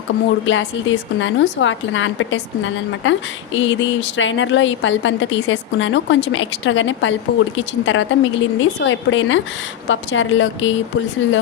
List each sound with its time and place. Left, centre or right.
0.4 s a woman's voice: left